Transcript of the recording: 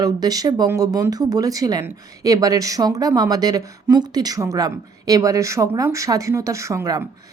উদ্দেশ্যে বঙ্গবন্ধু বলেছিলেন, এবারের সংগ্রাম আমাদের মুক্তির সংগ্রাম, এবারের সংগ্রাম স্বাধীনতার সংগ্রাম।